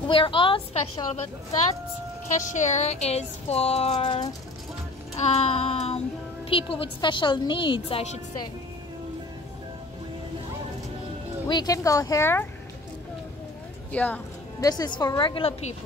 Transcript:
We're all special, but that cashier is for people with special needs, I should say. We can go here. Yeah, this is for regular people.